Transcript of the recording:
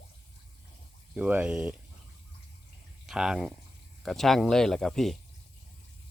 อยู่ไอ้ ข้าง กระชังเลยล่ะครับพี่